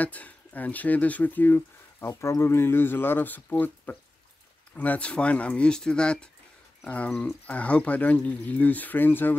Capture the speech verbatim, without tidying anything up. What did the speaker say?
And share this with you. I'll probably lose a lot of support, but that's fine. I'm used to that. Um, I hope I don't lose friends over.